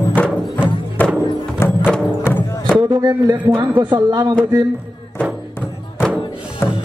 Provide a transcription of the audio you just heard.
Sodungen Lekmuhangko sallama bojim.